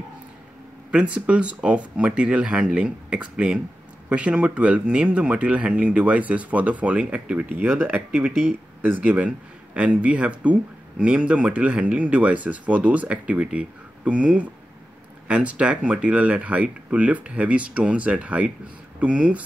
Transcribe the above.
Principles of material handling, explain. Question number 12, name the material handling devices for the following activity. Here the activity is given and we have to name the material handling devices for those activity. To move and stack material at height, to lift heavy stones at height, to move